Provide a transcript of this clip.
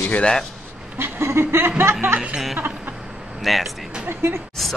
You hear that? Mm-hmm. Nasty.